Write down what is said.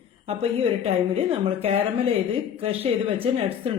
അപ്പോൾ ഈ ഒരു ടൈമിൽ നമ്മൾ കാരമൽ ചെയ്ത് ക്രഷ് ചെയ്ത് വെച്ച നട്ട്സ്.